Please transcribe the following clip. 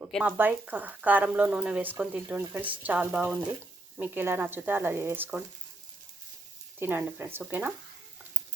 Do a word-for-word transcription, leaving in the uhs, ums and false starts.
Okay, మా అబ్బాయి కారంలో నూనె వేసుకొని తింటుండు ఫ్రెండ్స్, చాలా బాగుంది. మీకు ఎలా నచ్చితే అలా చేసుకొని తినండి ఫ్రెండ్స్, ఓకేనా.